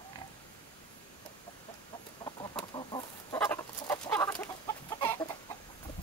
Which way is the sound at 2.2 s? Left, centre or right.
Centre.